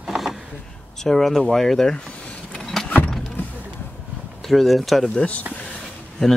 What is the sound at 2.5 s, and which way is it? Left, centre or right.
Vehicle, centre.